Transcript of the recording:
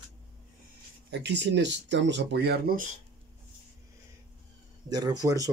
Aquí sí necesitamos apoyarnos de refuerzo.